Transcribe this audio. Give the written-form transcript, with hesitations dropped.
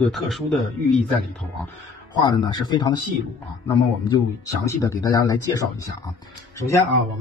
个特殊的寓意在里头啊，画的呢是非常的细路啊。那么我们就详细的给大家来介绍一下啊。首先啊，我们。